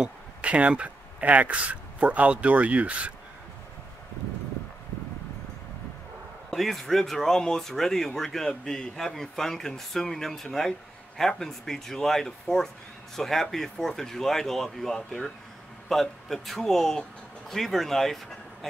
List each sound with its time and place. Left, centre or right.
0.0 s speech: centre
6.5 s a man's voice: centre